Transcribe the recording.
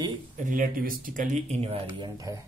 रिलेटिविस्टिकली invariant है।